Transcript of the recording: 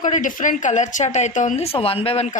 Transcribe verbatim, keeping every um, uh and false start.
కూడా different colour chart అయితే ఉంది. So one by one.